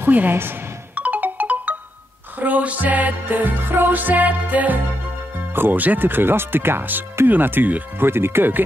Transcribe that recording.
Goeie reis. Grozette, Grozette. Grozette geraspte kaas. Puur natuur. Hoort in de keuken.